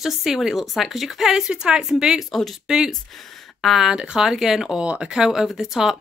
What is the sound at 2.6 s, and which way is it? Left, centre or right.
Speech, centre.